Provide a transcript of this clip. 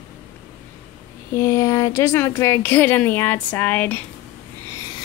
Yeah, it doesn't look very good on the outside.